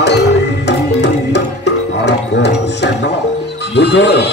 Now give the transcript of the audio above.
Ronggo Seno Budaya.